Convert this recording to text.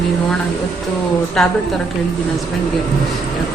ನೋಡೋಣ. ಇವತ್ತು ಟ್ಯಾಬ್ಲೆಟ್ ಥರ ಕೇಳಿದ್ದೀನಿ ಹಸ್ಬೆಂಡ್ಗೆ.